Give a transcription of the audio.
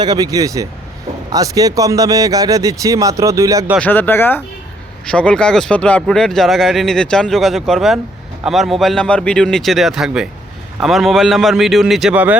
টাকা বিক্রি হয়েছে। আজকে কম দামে গাড়িটা দিচ্ছি মাত্র 2,10,000 টাকা। সকল কাগজপত্র up to date. যারা গাড়িটি নিতে চান যোগাযোগ করবেন। আমার মোবাইল নাম্বার ভিডিওর নিচে দেওয়া থাকবে। আমার মোবাইল নাম্বার ভিডিওর নিচে পাবেন।